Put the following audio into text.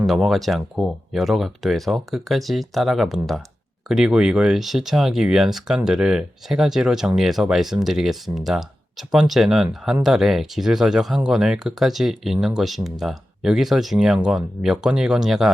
넘어가지 않고 여러 각도에서 끝까지 따라가 본다. 그리고 이걸 실천하기 위한 습관들을 세 가지로 정리해서 말씀드리겠습니다. 첫 번째는 한 달에 기술서적 한 권을 끝까지 읽는 것입니다. 여기서 중요한 건 몇 권 읽었냐가